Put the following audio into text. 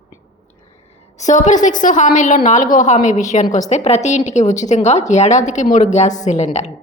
Super 6 హామీల్లో నాలుగో హామీ విషయానికి వస్తే ప్రతి ఇంటికి ఉచితంగా ఏడాదికి 3 గ్యాస్ సిలిండర్లు.